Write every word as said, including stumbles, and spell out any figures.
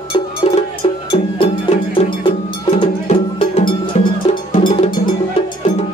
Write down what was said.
(no speech)